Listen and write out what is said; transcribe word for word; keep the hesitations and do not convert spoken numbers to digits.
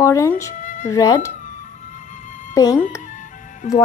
Orange, red, pink,